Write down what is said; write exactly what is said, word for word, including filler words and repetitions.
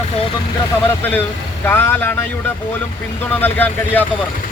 സ്വാതന്ത്ര്യ സമരത്തിൽ കാലണയുടെ പോലും പിന്തുണ നൽകാൻ കഴിയാത്തവർ.